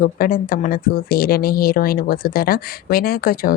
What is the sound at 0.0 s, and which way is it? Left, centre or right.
Speech, left.